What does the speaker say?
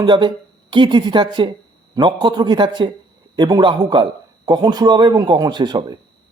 যাবে, কি তিথি থাকছে, নক্ষত্র কি থাকছে এবং রাহুকাল কখন শুরু হবে এবং কখন শেষ হবে।